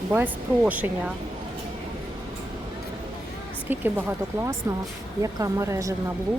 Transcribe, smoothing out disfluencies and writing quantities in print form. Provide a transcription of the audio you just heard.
Без прошення. Скільки багато класного, яка мережевна блуза.